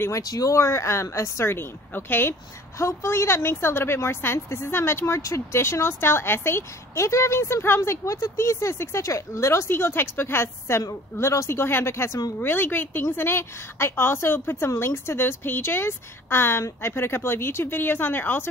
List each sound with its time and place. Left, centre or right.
0.2 s a woman's voice: left